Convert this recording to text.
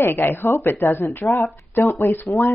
I hope it doesn't drop. Don't waste one